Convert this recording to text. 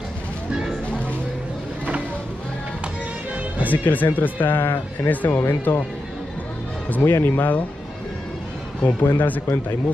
Así que el centro está en este momento pues muy animado. Como pueden darse cuenta, hay